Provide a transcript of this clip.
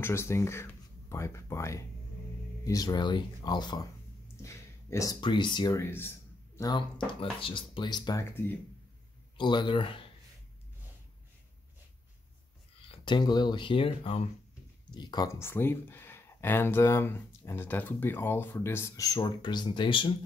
Interesting pipe by Israeli Alpha Esprit series. Now let's just place back the leather thing a little here, the cotton sleeve, and that would be all for this short presentation.